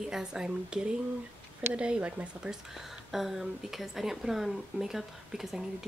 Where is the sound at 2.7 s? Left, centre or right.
Centre.